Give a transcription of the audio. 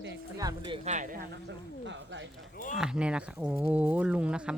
อ่ะเนี่ยนะคะ โอ้โหลุงนะคะ